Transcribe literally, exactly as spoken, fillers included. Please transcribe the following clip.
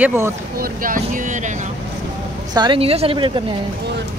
ये बहुत। और क्या, न्यू ईयर है ना। सारे new year celebrate करने आए हैं। और।